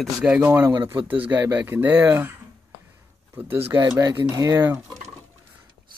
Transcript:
Get this guy going. I'm going to put this guy back in there. Put this guy back in here.